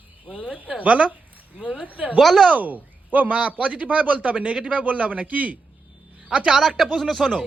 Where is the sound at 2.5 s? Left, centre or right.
Right.